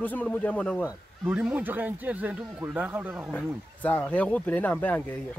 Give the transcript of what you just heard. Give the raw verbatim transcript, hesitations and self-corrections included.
Lusimu lumuja mona lwana. Luli munju khenje sente bukula nakhalekha khumunju. Sawa, khekhupile inamba yange.